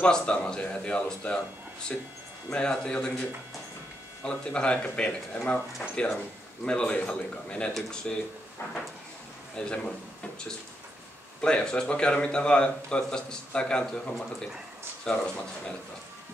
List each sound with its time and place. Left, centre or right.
0.0 s a man's voice: centre
6.6 s a man's voice: centre
9.6 s a man's voice: centre
11.4 s a man's voice: centre